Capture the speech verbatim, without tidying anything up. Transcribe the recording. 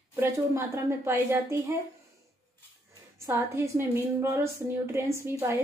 प्रचुर मात्रा में पाई जाती है। साथ ही इसमें मिनरल्स, न्यूट्रिएंट्स भी पाए।